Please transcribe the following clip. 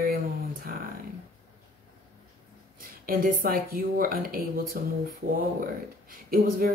Long time. And it's like you were unable to move forward. It was very